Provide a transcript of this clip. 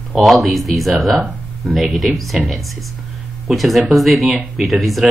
All these are the negative sentences. कुछ examples दे दिए हैं। Peter is